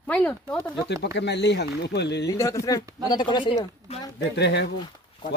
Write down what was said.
Minor, los otros. Yo estoy para que me elijan, no me elijan. Los otros tres. ¿Dónde te conoces yo? De tres jefos.